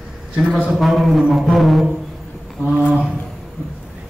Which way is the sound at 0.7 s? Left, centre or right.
Centre.